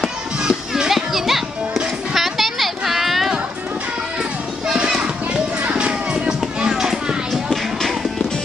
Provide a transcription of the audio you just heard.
ยิ้มนะยิ้มนะ พาเต้นหน่อยพาว